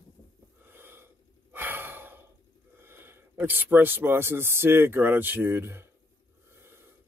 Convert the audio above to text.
Express my sincere gratitude.